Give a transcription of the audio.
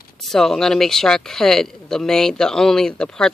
So I'm going to make sure I cut the part.